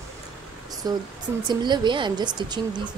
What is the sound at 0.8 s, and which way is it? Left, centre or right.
A woman's voice, centre.